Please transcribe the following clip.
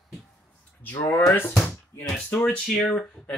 Drawers. You can have storage here.